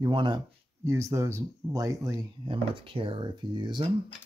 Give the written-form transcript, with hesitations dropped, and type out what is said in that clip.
You want to use those lightly and with care if you use them.